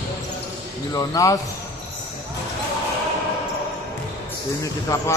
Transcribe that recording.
Μιλωνάς. Η νίκη θα